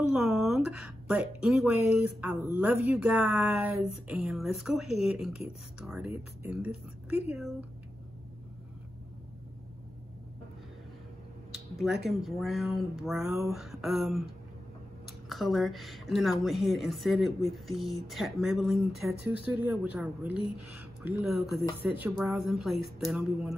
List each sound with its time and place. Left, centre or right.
0.1 s a woman's voice: centre
11.5 s a woman's voice: centre
15.2 s a woman's voice: centre